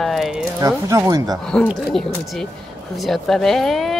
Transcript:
야, 후져 보인다. 本当に富士ったね。